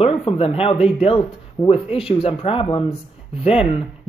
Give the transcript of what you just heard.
Learn from them how they dealt with issues and problems, then